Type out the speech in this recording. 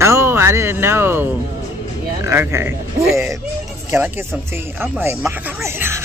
Oh, I didn't know. Yeah. Okay. Said, can I get some tea? I'm like, margarita.